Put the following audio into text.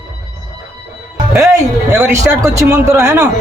এই এবার স্টার্ট করছি মন্ত্র, হ্যাঁ না?